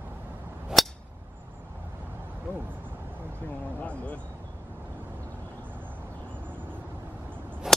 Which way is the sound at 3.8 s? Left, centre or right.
Centre.